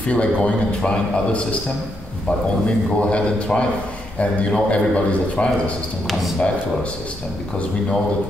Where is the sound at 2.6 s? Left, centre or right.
Centre.